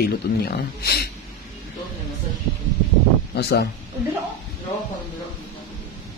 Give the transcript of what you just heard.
Hilot niya. Asa? Dira oh.